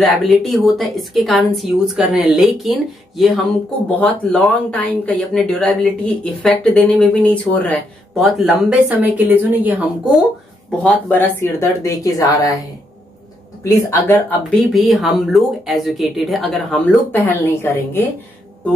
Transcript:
Durability होता है इसके कारण से यूज कर रहे हैं, लेकिन ये हमको बहुत लॉन्ग टाइम का ये अपने ड्यूरेबिलिटी इफेक्ट देने में भी नहीं छोड़ रहा है। बहुत लंबे समय के लिए जो है ये हमको बहुत बड़ा सिरदर्द दे के जा रहा है। प्लीज अगर अभी भी हम लोग एजुकेटेड है, अगर हम लोग पहल नहीं करेंगे तो।